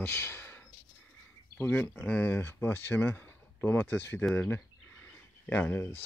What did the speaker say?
Bugün bahçeme domates fidelerini, yani.